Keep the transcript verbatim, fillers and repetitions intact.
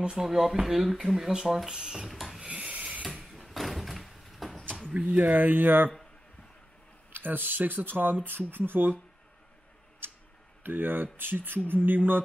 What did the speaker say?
Nu står vi oppe i elleve kilometer højt. Vi er i uh, er seksogtredive tusind fod. Det er ti tusind ni hundrede.